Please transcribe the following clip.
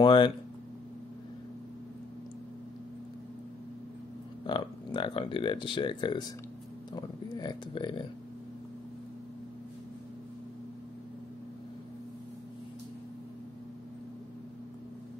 One. I'm not going to do that just yet because I don't want to be activating.